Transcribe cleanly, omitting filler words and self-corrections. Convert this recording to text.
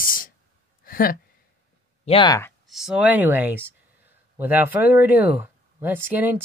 Yeah, so anyways, without further ado, let's get into